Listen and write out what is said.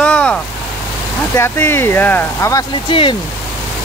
Hati-hati ya, awas licin.